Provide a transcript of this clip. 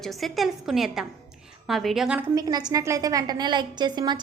చూసి తెలుసుకునేద్దాం. మా వీడియో కనుక మీకు నచ్చినట్లయితే వెంటనే లైక్ చేసి మా